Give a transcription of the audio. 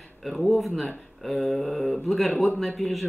Ровно, благородно переживать.